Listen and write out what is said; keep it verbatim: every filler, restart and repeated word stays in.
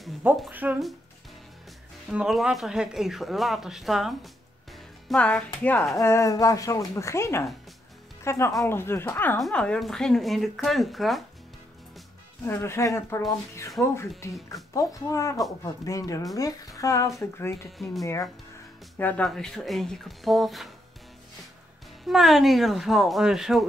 Boxen. En mijn rollator heb ik even laten staan. Maar ja, uh, waar zal ik beginnen? Ik heb nou alles dus aan. Nou, we beginnen in de keuken. Uh, er zijn een paar lampjes geloof ik die kapot waren of wat minder licht gaven. Ik weet het niet meer. Ja, daar is er eentje kapot. Maar in ieder geval, uh, zo.